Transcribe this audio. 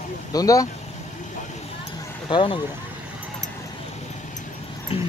दोंदा उठाओ ना जरा।